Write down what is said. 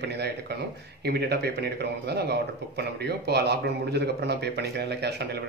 பண்ணி தான் எடுக்கணும். இமீடியட்டாக பே பண்ணி எடுக்கிறவங்களுக்கு தான் நாங்கள் ஆர்டர் புக் பண்ண முடியும். இப்போ லாக்டவுன் முடிஞ்சதுக்கப்புறம் நான் பே பண்ணிக்கிறேன், இல்லை cash on delivery.